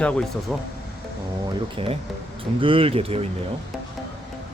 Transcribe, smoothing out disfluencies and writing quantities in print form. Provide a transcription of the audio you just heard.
하고 있어서 이렇게 둥글게 되어 있네요.